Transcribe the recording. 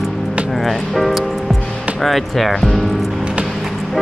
All right, right there.